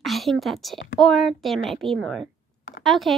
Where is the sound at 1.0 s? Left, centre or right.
Centre.